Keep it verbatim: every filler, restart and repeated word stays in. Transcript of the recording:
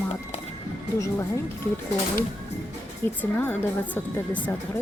Дуже легенький, квітковий. І ціна дев'ятсот п'ятдесят гривень.